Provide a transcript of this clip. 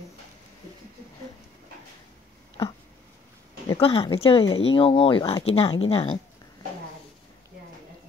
เดี๋ยวก็หาไม่เจออย่ายิ่งโง่ๆอยู่อ่ะกินหางกินหาง